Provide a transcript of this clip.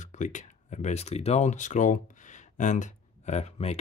Click basically down, scroll, and make